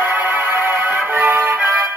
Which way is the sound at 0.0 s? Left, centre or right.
Right.